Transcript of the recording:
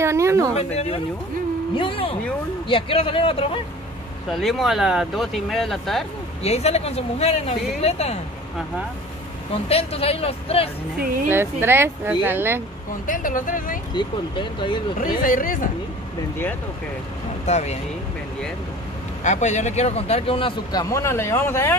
Ni uno. ¿No vendió ni uno? Ni uno. Ni uno. ¿Y a qué hora salieron a trabajar? Salimos a las 2:30 de la tarde. ¿Y ahí sale con su mujer en la bicicleta? Ajá. ¿Contentos ahí los tres? Sí. Los tres, sí. Salen. ¿Contentos los tres ahí? Sí, contentos ahí los tres. Risa y risa. Sí, vendiendo que. Ah, está bien. Sí, vendiendo. Ah, pues yo le quiero contar que una sucamona le llevamos allá.